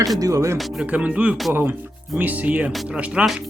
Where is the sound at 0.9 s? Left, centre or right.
Centre.